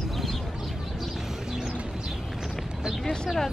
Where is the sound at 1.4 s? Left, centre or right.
Centre.